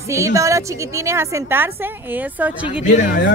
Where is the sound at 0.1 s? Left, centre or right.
Centre.